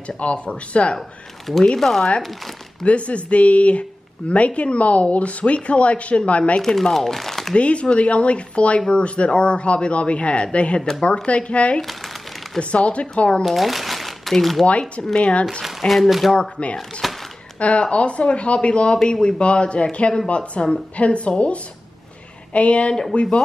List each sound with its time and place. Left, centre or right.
0.2 s a woman's voice: left
1.8 s speech: centre
2.8 s a woman's voice: left
6.6 s speech: centre
7.5 s a woman's voice: left
11.8 s crumpling: centre
12.5 s a woman's voice: left
13.4 s speech: centre
14.7 s a woman's voice: left
15.9 s speech: centre
16.3 s a man's voice: left
17.0 s a sound: centre
17.6 s a man's voice: left